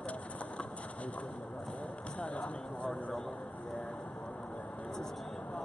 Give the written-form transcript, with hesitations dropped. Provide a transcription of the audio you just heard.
It's not as painful. Hard your elbow? Yeah. It's just.